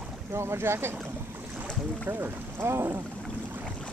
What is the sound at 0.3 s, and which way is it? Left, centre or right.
Speech, right.